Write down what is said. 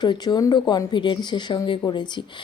প্রচণ্ড কনফিডেন্সের সঙ্গে করেছি।